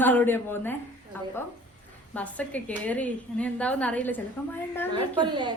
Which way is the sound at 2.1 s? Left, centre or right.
Centre.